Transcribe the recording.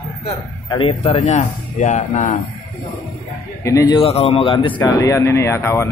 Lifternya ya. Nah, ini juga kalau mau ganti sekalian ini ya kawan.